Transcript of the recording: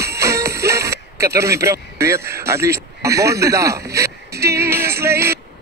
Которыми прям... Привет, отлично. Да.